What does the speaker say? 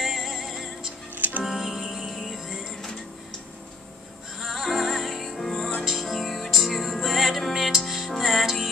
Even. I want you to admit that.